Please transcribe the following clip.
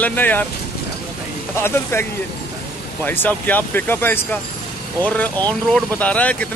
लेना यार, आदत पै गई है भाई साहब। क्या पिकअप है इसका, और ऑन रोड बता रहा है कितने।